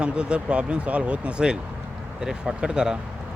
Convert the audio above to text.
सांगतो, जर problem solve होत नसेल तर एक शॉर्टकट करा.